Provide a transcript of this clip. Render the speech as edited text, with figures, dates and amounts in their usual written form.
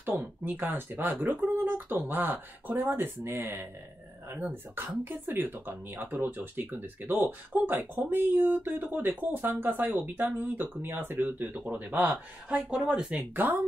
トンに関しては、グルクロノラクトンは、これはですね、あれなんですよ、肝血流とかにアプローチをしていくんですけど、今回米油というところで抗酸化作用、ビタミン E と組み合わせるというところでは、はい、これはですね、がん